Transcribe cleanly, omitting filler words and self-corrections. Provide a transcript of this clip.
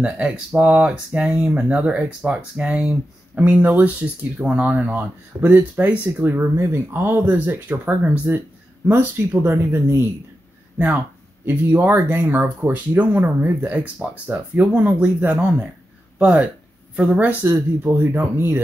The Xbox game, another Xbox game. I mean, the list just keeps going on and on. But it's basically removing all those extra programs that most people don't even need. Now, if you are a gamer, of course, you don't want to remove the Xbox stuff. You'll want to leave that on there. But for the rest of the people who don't need it,